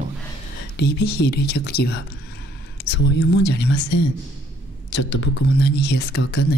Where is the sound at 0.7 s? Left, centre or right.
Left.